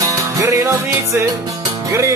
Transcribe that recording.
Grillownicy.